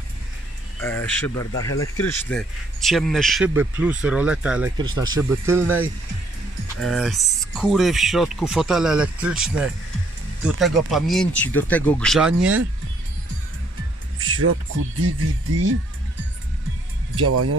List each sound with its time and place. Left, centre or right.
0.8 s speech: centre
14.4 s speech: right
17.1 s speech: right